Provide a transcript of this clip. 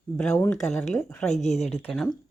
Brown കളറിൽ fry ചെയ്തെടുക്കണം.